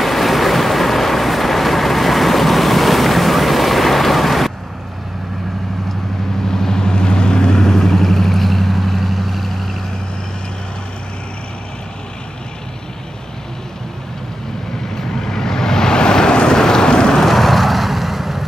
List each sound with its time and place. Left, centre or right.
0.0 s vehicle: centre
6.4 s vehicle: centre
15.0 s vehicle: centre
17.2 s vehicle: centre